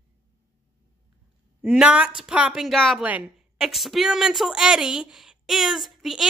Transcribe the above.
Not Popping Goblin. Experimental Eddie is the